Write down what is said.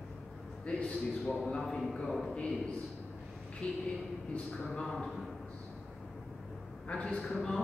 This is what loving God is, keeping his commandments. And his commandments